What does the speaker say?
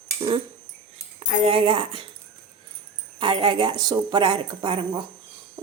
அழகாக அழகாக சூப்பராக இருக்குது பாருங்க.